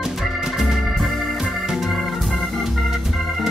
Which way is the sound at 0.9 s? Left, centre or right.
Centre.